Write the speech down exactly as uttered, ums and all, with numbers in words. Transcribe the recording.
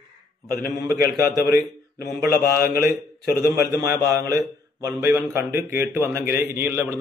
അപ്പം അതിന് മുമ്പ് കേൾക്കാത്തവർ ഇതിന് മുമ്പുള്ള ഭാഗങ്ങൾ, ചെറുതും വലുതുമായ ഭാഗങ്ങൾ one by one കണ്ട് കേട്ട് വന്നെങ്കിലേ ഇനിയുള്ള ഇവിടുന്ന്.